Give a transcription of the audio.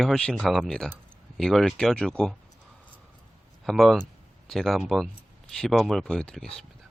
훨씬 강합니다. 이걸 껴주고 제가 한번 시범을 보여드리겠습니다.